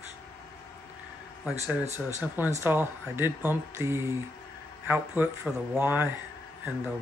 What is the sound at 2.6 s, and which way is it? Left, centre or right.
Speech, centre.